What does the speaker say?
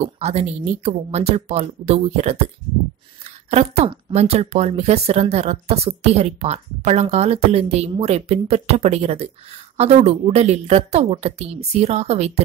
அதனை நீக்கவும் மஞ்சள் பால் உதவுகிறது. இரத்தம். மஞ்சள் பால் மிக சிறந்த இரத்த சுத்திகரிப்பான். பழங்காலத்திலிருந்தே இம்முறை பின்பற்றப்படுகிறது. அதோடு உடலில் இரத்த ஓட்டத்தையும் சீராக வைத்து.